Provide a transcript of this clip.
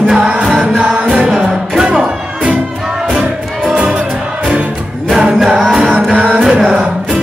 Na, na, na, na. Come on. Na, na, na, na, na.